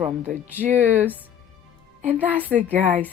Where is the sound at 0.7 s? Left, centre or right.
Centre.